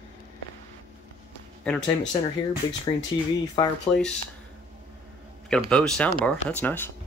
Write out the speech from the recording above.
Entertainment center here, big screen TV, fireplace. Got a Bose soundbar, that's nice.